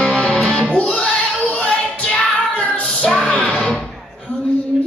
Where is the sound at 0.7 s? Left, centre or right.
Left.